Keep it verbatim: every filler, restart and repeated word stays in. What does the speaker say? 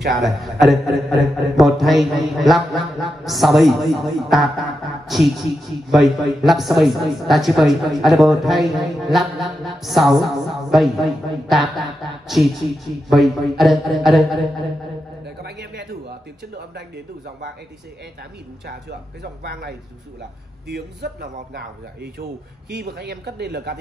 Này, ở đây, ở đây, một hai năm sáu bảy tám chín bảy năm sáu bảy tám chín bảy, ở đây một hai năm sáu bảy tám chín bảy, ở đây, ở đây. Để các anh em nghe thử tiếng chất lượng âm thanh đến từ dòng vang e tê xê E tám nghìn Ultra chưa ạ? Cái dòng vang này thực sự là tiếng rất là ngọt ngào của giải Echo. Khi mà các anh em cất lên lờ ca tê.